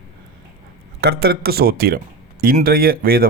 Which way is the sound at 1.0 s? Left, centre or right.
Right.